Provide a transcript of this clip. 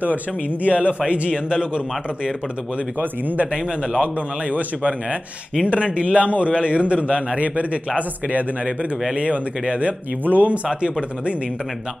வருஷம் இந்தியாவில் 5G எந்த அளவுக்கு ஒரு மாற்றத்தை ஏற்படுத்த போகுது. Because இந்த டைம்ல இந்த லாக்டவுன் எல்லாம் யோசிச்சு பாருங்க, இன்டர்நெட் இல்லாமல் ஒரு வேலை இருந்திருந்தா நிறைய பேருக்கு கிளாஸஸ் கிடையாது, நிறைய பேருக்கு வேலையே வந்து கிடையாது. இவ்வளவும் சாத்தியப்படுத்தினது இந்த இன்டர்நெட் தான்.